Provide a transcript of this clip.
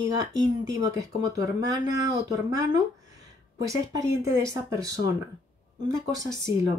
Íntima que es como tu hermana o tu hermano, pues es pariente de esa persona. Una cosa así lo